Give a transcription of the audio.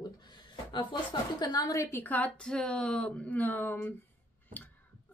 A fost faptul că n-am repicat.